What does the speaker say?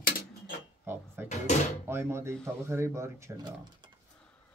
خب، فکر آی ماده تا بخری، باریکلا.